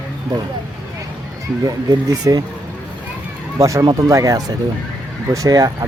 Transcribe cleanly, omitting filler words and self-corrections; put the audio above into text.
দেখুন গেট দিছে, বসার মতন জায়গায় আছে, দেখুন বসে।